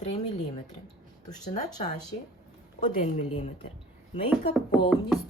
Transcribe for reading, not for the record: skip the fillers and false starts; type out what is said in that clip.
3 мм. Товщина чаші 1 мм. Мийка повністю.